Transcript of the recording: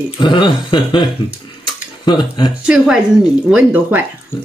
最坏就是你，我你都坏。